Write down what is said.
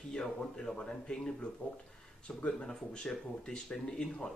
Papirer rundt, eller hvordan pengene blev brugt. Så begyndte man at fokusere på det spændende indhold.